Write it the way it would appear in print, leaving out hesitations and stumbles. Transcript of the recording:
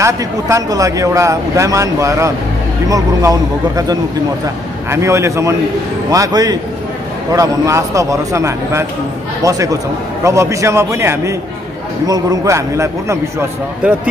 जातिको उत्थानको लागि एउटा उदयमान भएर विमल गुरुङ आउनुभयो गोर्खा जनमुक्ति मोर्चा। हामी अहिलेसम्म उहाँकै एउटा भनौँ आस्था भरोसामा हामी बसेको छौँ र भविष्यमा पनि हामी विमल गुरुङको हामीलाई पूर्ण विश्वास छ। तर।